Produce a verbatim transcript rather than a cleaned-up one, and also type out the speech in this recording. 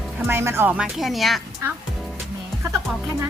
ทำไมมันออกมาแค่เนี้ย เอ้าแหมเขาต้องออกแค่นั้น